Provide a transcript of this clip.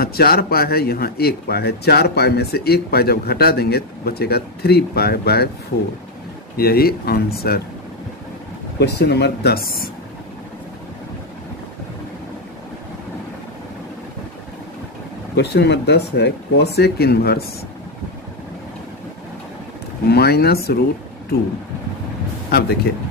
4 पाई है, यहाँ 1 पाई है, 4 पाई में से 1 पाई जब घटा देंगे तो बचेगा 3 pi by 4, यही answer. Question number 10, question number 10 है cosec inverse minus root 2। अब देखिए।